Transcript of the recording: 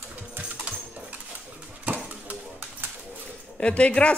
Это игра.